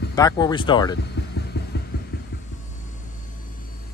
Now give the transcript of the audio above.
Back where we started.